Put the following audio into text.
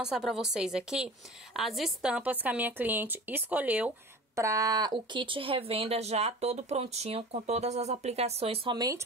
Mostrar pra vocês aqui as estampas que a minha cliente escolheu para o kit revenda já todo prontinho, com todas as aplicações, somente.